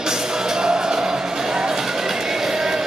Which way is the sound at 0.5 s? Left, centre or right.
Centre.